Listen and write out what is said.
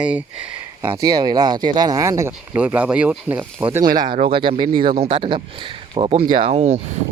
เสียเวลาเสียอาหารนะครับโดยเปล่าประโยชน์นะครับพอถึงเวลาเราก็จำเป็นที่ต้องตัดนะครับพอผมจะเอา